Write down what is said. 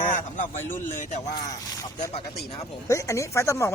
สำหรับวัยรุ่นเลยแต่ว่าขับได้ปกตินะครับผม เฮ้ย อันนี้ไฟตัดหมอก